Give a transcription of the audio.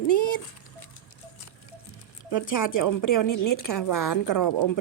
นิด รสชาติจะอมเปรี้ยวนิดๆค่ะ หวานกรอบอม